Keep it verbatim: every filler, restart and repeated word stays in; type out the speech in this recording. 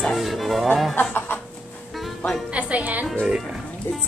S A N. Wait. It's